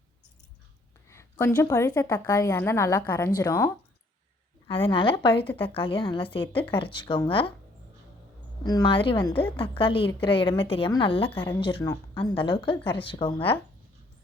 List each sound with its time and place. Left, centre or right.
1.1 s a woman's voice: centre
4.7 s a woman's voice: left
8.6 s a woman's voice: centre